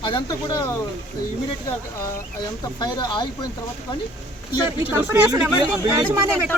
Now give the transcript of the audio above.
అదంతా కూడా ఇమీడియట్గా అదంతా ఫైర్ ఆగిపోయిన తర్వాత కానీ క్లియర్. ఈ కంపెనీ అసలు ఎవరిది? యాజమాన్యం ఎక్కడ?